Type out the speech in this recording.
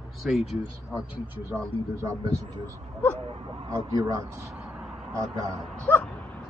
Sages, our teachers, our leaders, our messengers, our Girats, our guides.